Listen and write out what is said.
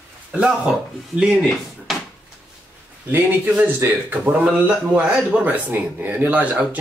الآخر l'aîné، l'aîné كيفاش داير؟ كبر من معاذ ب4 سنين، يعني l'âge عاوتاني.